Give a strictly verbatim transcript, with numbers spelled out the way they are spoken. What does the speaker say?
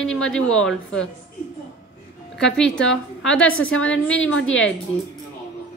Minimo di Wolf. Capito? Adesso siamo nel minimo di Eddie.